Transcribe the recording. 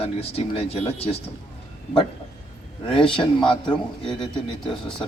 దానికి stream line చేయాలో చేస్తాం. బట్ రేషన్ మాత్రము ఏదైతే నిత్యావసర.